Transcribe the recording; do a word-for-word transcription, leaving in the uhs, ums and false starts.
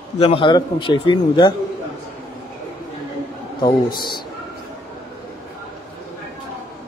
زي ما حضراتكم شايفين، وده طاووس.